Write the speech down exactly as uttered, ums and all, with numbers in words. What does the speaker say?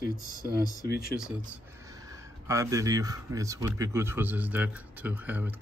It's uh, switches. It's, I believe it would be good for this deck to have it.